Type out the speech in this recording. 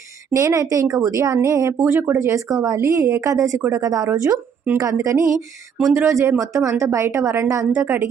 నేనైతే ఇంకా ఉదయాన్నే పూజ కూడా చేసుకోవాలి, ఏకాదశి కూడా కదా ఆ రోజు. ఇంకా అందుకని ముందు రోజే మొత్తం అంతా బయట వరండా అంతా కడిగి.